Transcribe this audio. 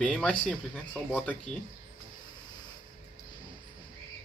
Bem mais simples, né? Só bota aqui.